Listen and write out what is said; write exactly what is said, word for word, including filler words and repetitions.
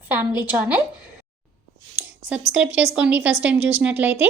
Family channel. Subscribe చేసుకోండి first time చూసినట్లయితే.